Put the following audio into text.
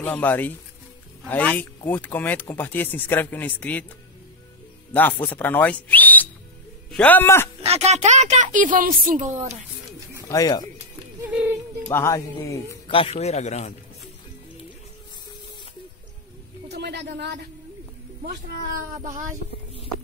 Lambari. Aí, curte, comenta, compartilha, se inscreve que não é inscrito. Dá uma força pra nós. Chama! Na catraca e vamos embora. Aí, ó. Barragem de Cachoeira Grande. O tamanho da danada. Mostra a barragem.